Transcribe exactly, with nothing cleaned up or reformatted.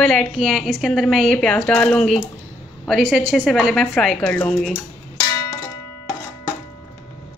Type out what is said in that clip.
Oil add किए हैं, इसके अंदर मैं ये प्याज डाल लूँगी और इसे अच्छे से पहले मैं फ्राई कर लूँगी।